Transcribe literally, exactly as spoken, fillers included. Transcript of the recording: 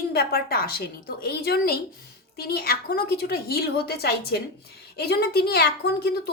ব্যাপারটা আসেনি। তো এই জন্যেই তিনি এখনও কিছুটা হিল হতে চাইছেন। এই জন্য তিনি এখন কিন্তু।